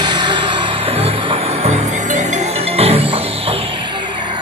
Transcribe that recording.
(no speech)